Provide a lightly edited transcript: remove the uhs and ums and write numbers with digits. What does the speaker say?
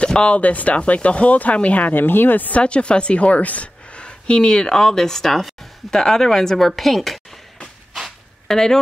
All this stuff, like the whole time we had him, he was such a fussy horse. He needed all this stuff. The other ones were pink. And I don't